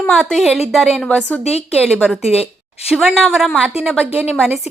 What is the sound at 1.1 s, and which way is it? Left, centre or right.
Speech, left.